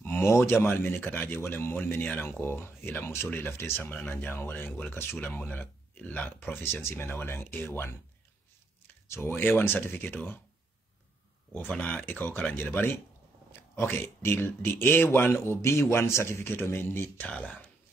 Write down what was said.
Moo jamaalu mennu ka taa jee, wo le moolu mennu ye a loŋ ko i la musoolu i lafita i samba la naŋ jaŋ, wo le ka suula muŋ na la proficiency meŋ na, wo le A1. So wo A1 certificate o, wo fanaŋ i ka wo karaŋ jee le. Bari, okay, the A1 or B1 certificate o meŋ niŋ taa la.